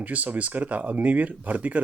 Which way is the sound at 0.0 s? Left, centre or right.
Right.